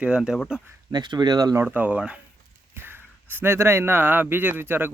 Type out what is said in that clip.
ಇದೆ ಅಂತ ಹೇಳ್ಬಿಟ್ಟು ನೆಕ್ಸ್ಟ್ ವೀಡಿಯೋದಲ್ಲಿ ನೋಡ್ತಾ ಹೋಗೋಣ ಸ್ನೇಹಿತರೆ. ಇನ್ನು ಬೀಜದ ವಿಚಾರಕ್ಕೆ.